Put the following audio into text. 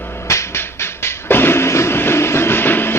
(no speech)